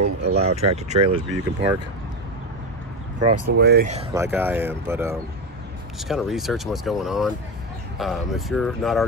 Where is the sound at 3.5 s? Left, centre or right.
Right.